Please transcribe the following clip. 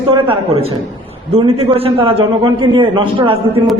স্তরে তারা করেছেন, দুর্নীতি করেছেন, তারা জনগণকে নিয়ে নষ্ট রাজনীতির মধ্যে।